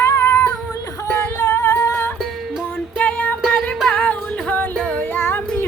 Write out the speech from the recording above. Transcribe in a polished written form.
বাউল হলো, মনটাই আমার বাউল হলো, আমি।